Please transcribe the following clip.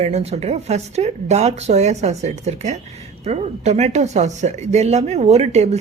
வேணும்னு சொல்கிறேன். First dark soya sauce எடுத்திருக்கேன். அப்புறம் டொமேட்டோ சாஸ், இது எல்லாமே 1 டேபிள்.